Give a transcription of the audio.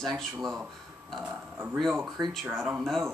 Actually a real creature. I don't know.